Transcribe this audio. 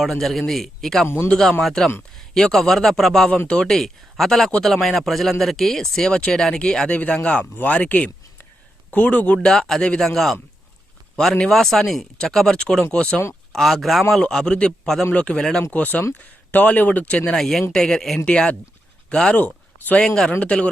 రావడం జరిగింది. ఇక ముందుగా మాత్రం ఈ యొక్క వరద ప్రభావంతో అతలకుతలమైన ప్రజలందరికీ సేవ చేయడానికి, అదేవిధంగా వారికి కూడుగుడ్డ, అదేవిధంగా వారి నివాసాన్ని చక్కబరుచుకోవడం కోసం, ఆ గ్రామాలు అభివృద్ధి పదంలోకి వెళ్ళడం కోసం టాలీవుడ్కు చెందిన యంగ్ టైగర్ ఎన్టీఆర్ గారు స్వయంగా రెండు తెలుగు